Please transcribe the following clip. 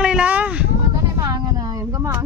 Layla.